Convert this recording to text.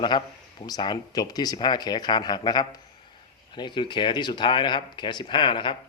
นะครับ ผมสารจบที่ 15 แขคานหักนะครับ อันนี้คือแขที่สุดท้ายนะครับ แข 15 นะครับ